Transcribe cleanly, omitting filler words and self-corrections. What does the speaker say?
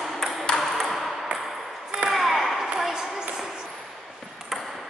Так, точно.